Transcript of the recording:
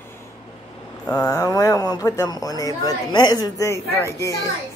I don't want to put them on there, but the measuring tape right there.